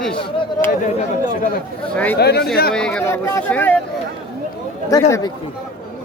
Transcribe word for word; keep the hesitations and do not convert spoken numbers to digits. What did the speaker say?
সাঁইত্রিশে হয়ে গেল অবশেষে দুইটা বিক্রি।